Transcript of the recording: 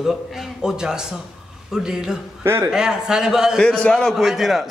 U jaaso, u dheelo. Feere. Ayaa Saalim. Feer, su-aalaa ku weydiinaa.